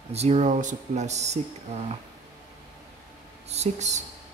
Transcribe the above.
0, so plus 6, 6.